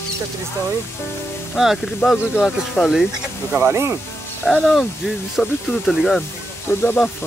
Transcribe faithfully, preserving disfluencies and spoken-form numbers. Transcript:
Tá tristão aí? Ah, aquele bagulho lá que eu te falei. Do cavalinho? É, não, de, de sobre tudo, tá ligado? Tô desabafando.